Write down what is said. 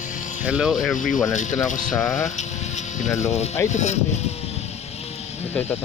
Hello everyone, nandito na ako sa Kinalog. Ay, ito.